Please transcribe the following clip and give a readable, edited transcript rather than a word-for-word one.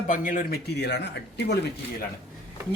ഭംഗിയുള്ള ഒരു മെറ്റീരിയലാണ്, അടിപൊളി മെറ്റീരിയലാണ്.